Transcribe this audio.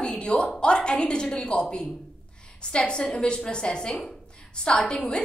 Video or any digital copy. Steps in image processing, starting with